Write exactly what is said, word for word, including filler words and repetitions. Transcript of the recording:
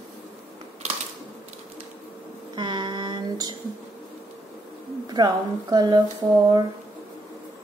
and brown color for.